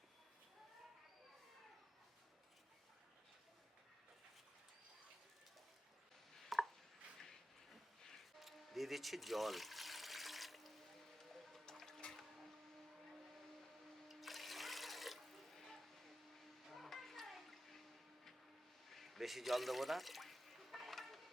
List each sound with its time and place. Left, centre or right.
6.5 s chopping: centre
7.2 s a sound: centre
8.4 s water: centre
11.2 s music: centre
14.1 s water: centre
16.6 s a sound: centre
18.9 s water: centre